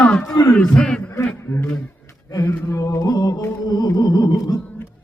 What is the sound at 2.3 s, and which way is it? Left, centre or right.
Mantra, left.